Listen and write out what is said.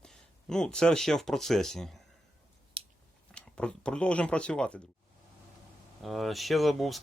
Ну, це ще в процесі. Продовжимо працювати, друзі. Ще забув.